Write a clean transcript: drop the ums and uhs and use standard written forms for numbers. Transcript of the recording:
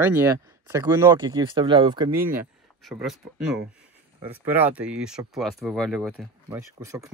А ні, це клинок, який вставляли в каміння, щоб розпирати і щоб пласт вивалювати. Бачиш, кусок.